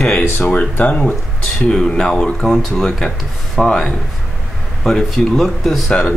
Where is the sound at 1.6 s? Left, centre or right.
Centre.